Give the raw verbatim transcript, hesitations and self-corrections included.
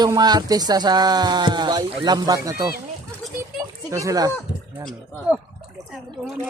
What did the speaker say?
Yung mga artista sa lambat na to. Ito sila. Yan, oh.